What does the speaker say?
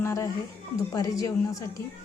आहे दुपारी जेवणासाठी.